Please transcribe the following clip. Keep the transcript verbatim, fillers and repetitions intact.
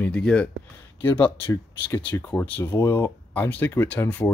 Need to get, get about two, just get two quarts of oil. I'm sticking with ten forty.